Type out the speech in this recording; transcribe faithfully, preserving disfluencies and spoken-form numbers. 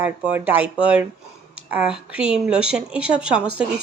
তারপর diaper, cream, lotion, এসব সমস্ত কিছু।